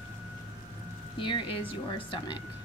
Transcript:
Here is your stomach.